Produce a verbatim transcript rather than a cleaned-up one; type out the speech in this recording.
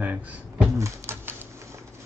Tanks. Hmm.